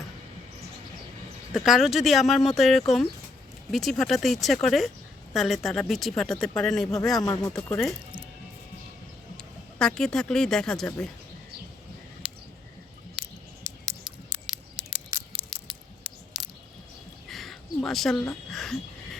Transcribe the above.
তো কারো যদি আমার মতো এরকম বিচি ফাটাতে ইচ্ছা করে তাহলে তারা বিচি ফাটাতে পারেন এভাবে আমার মতো করে, তাকিয়ে থাকলেই দেখা যাবে। মাশাল্লাহ।